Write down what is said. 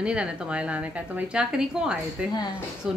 नहीं रहने तुम्हारे लाने का, तुम्हारी चाकरी को आए थे। हाँ। सो।